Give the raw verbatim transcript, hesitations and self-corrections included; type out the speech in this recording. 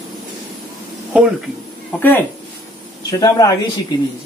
whole cube. Okay, সেটা আমরা আগেই শিখে নিয়েছি।